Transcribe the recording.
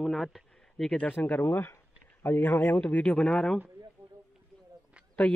तुंगनाथ जी के दर्शन करूँगा। और यहाँ आया हूँ तो वीडियो बना रहा हूँ। तो।